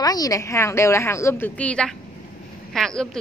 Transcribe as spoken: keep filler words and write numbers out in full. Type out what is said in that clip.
Các bác nhìn này, hàng đều là hàng ươm từ ki ra. Hàng ươm từ.